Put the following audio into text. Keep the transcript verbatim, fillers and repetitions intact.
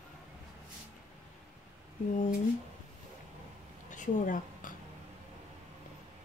Yung shoe rack.